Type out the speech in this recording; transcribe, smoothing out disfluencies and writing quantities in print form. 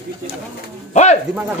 Hei! Di mana?